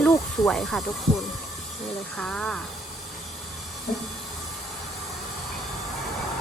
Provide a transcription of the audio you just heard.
ลูกสวยค่ะทุกคน นี่เลยค่ะ